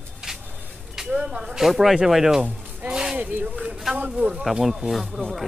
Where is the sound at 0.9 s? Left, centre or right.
Centre.